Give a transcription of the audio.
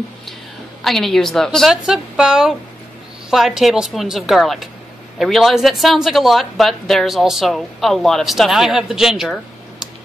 I'm going to use those. So that's about 5 tablespoons of garlic. I realize that sounds like a lot, but there's also a lot of stuff here. Now I have the ginger.